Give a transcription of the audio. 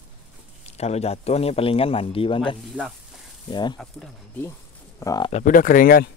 Kalau jatuh nih palingan mandi, Bang. Mandi lah. Ya. Aku udah mandi. Wah, tapi udah kering kan?